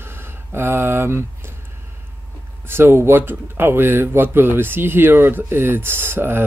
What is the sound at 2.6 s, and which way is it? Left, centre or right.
Speech, right.